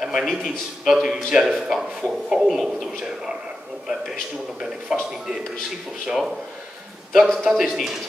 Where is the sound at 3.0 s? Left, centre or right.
Centre.